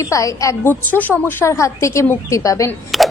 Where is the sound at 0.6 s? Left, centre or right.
Left.